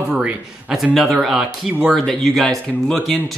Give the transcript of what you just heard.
That's another keyword that you guys can look into.